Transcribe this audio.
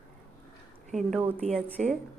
ரெண்டும் ஊற்றியாச்சு.